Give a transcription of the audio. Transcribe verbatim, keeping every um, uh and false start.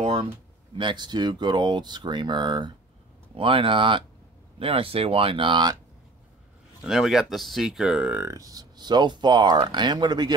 Next to good old Screamer. Why not? There I say why not. And then we got the Seekers. So far, I am gonna be